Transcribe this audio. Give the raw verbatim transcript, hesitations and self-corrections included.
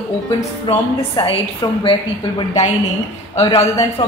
Open from the side from where people were dining uh, rather than from